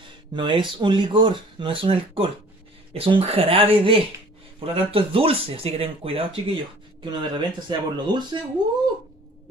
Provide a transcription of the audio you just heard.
No es un licor, no es un alcohol. Es un jarabe de. Por lo tanto es dulce, así que ten cuidado, chiquillos, que uno de repente sea por lo dulce.